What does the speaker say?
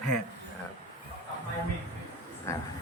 แพทย์นะครับ